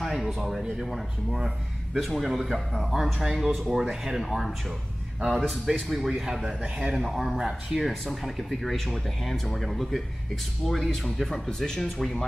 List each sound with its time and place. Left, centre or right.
0.0 s speech: centre
6.6 s speech: right
7.1 s speech: centre
7.8 s speech: centre